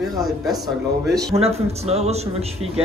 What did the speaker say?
Wäre halt besser, glaube ich. 115 Euro ist schon wirklich viel Geld.